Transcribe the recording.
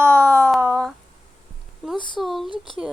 Nasıl oldu ki?